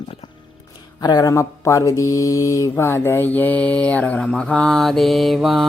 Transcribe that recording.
அரகரம பார்வதி பதையே, அரகர மகாதேவா.